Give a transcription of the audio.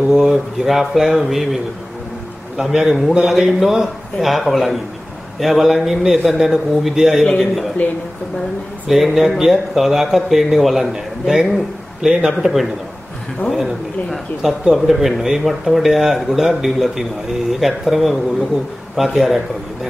ඔය ජිරාෆ්ලා මේ ළමයාගේ මූණ ළඟ ඉන්නවා, එයා අහක බලන් ඉන්නේ. එයා බලන් ඉන්නේ එතන යන කූඹි දිහා ඒ වගේ දේවල්. ප්ලේන් එකක් බලන්නේ නැහැ. ප්ලේන් එකක් ගියත් කවදාකවත් ප්ලේන් එක බලන්නේ නැහැ. දැන් ප්ලේන් අපිට පෙන්නනවා. සත්තු අපිට පෙන්නනවා. මේ මට්ටමට එයා ගොඩාක් දියුණුලා තියෙනවා. ඒක ඇත්තටම ලොකු ප්‍රාතිහාර්යයක් වගේ. දැන්.